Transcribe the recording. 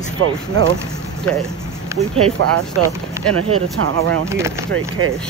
Folks know that we pay for our stuff in ahead of time around here, straight cash.